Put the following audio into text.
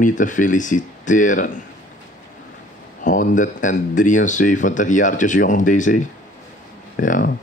Te feliciteren. 173 jaartjes jong deze. Ja.